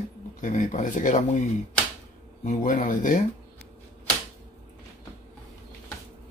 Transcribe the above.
Porque me parece que era muy, muy buena la idea.